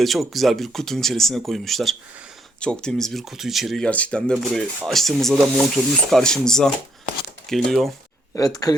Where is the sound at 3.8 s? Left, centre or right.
Centre.